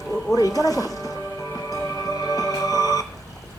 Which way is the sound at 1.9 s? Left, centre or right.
Left.